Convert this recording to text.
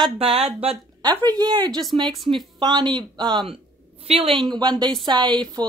Bad, but every year it just makes me funny feeling when they say for